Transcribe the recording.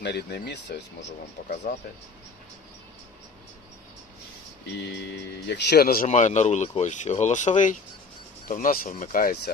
На рідне місце, ось можу вам показати. І якщо я нажимаю на рулик ось голосовий, то в нас вмикається.